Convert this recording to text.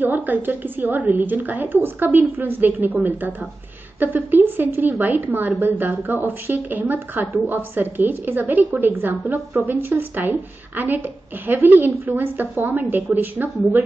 और कल्चर, किसी और रिलीजन का है तो उसका भी इन्फ्लुएंस देखने को मिलता था। The 15th century white marble dargah of Sheikh Ahmad Khatu of Sarkhej is a very good example of provincial style and it heavily influenced the form and decoration of Mughal